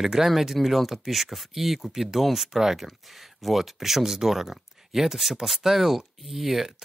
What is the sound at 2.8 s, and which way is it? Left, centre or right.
Speech, centre.